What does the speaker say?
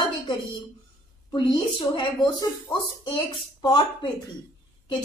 के करीब पुलिस जो है वो सिर्फ उस एक स्पॉट पे थी कि।